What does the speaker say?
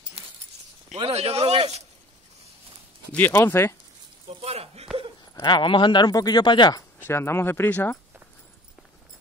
Bueno, yo creo que... 10, 11. Pues para. Ah, vamos a andar un poquillo para allá. Si andamos deprisa.